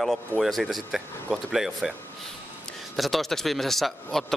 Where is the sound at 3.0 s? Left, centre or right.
Centre.